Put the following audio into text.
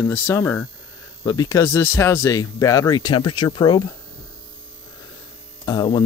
In the summer, but because this has a battery temperature probe, when